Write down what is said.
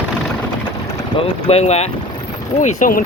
ผมเบิ่งว่า อุ้ย ทรงมัน